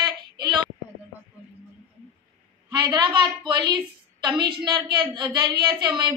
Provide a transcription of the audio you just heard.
Hyderabad police commissioner के जरिए से मैं।